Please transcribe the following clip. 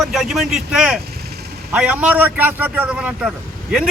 Judgement ఇస్తే ఆ MRO caste certificate ఇవ్వమని అంటాడు. ఎందుకు?